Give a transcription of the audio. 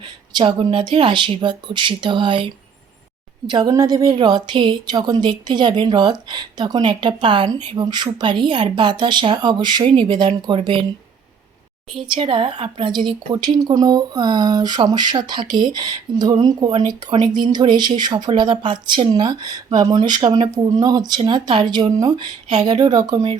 জগন্নাথের আশীর্বাদ বর্ষিত হয়। জগন্নাথদেবের রথে যখন দেখতে যাবেন রথ, তখন একটা পান এবং সুপারি আর বাতাসা অবশ্যই নিবেদন করবেন। এছাড়া আপনার যদি কঠিন কোনো সমস্যা থাকে, ধরুন অনেক অনেক দিন ধরে সেই সফলতা পাচ্ছেন না বা মনস্কামনা পূর্ণ হচ্ছে না, তার জন্য 11 রকমের।